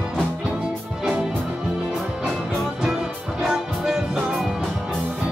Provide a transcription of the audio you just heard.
What you gonna do without the red zone?